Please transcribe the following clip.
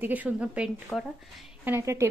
দিকে সুন্দর পেন্ট করা, এখানে একটা।